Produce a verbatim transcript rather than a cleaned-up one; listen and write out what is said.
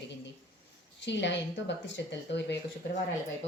జరిగింది. షీల ఎంతో భక్తి శ్రద్ధలతో ఇరవై ఒక శుక్రవారాల వైభవం.